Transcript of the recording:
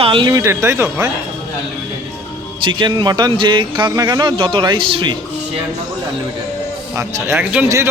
Unlimited, তাই তো ভাই? চিকেন মাটন যে খাক না কেন, যত rice free. Share না করলে আনলিমিটেড। আচ্ছা, একজন যে।